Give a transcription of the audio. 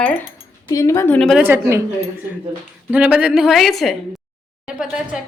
আর কি জানি বা ধনে পাতা চাটনি, ধনে পাতা চাটনি হয়ে গেছে। ধনে পাতা।